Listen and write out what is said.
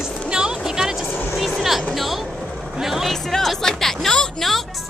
No, you gotta just face it up. No, no. Face it up. Just like that. No, no.